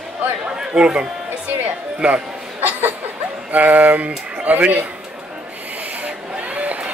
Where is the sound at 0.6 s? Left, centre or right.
Centre.